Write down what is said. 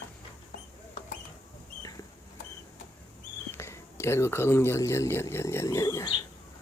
Gel bakalım, gel gel gel gel gel gel gel.